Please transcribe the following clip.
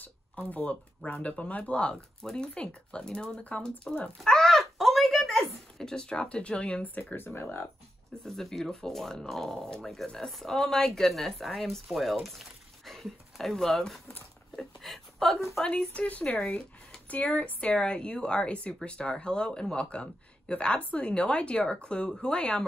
Envelope roundup on my blog. What do you think? Let me know in the comments below. Ah! Oh my goodness! I just dropped a jillion stickers in my lap. This is a beautiful one. Oh my goodness. Oh my goodness. I am spoiled. I love Bugs Bunny stationery. Dear Sarah, you are a superstar. Hello and welcome. You have absolutely no idea or clue who I am.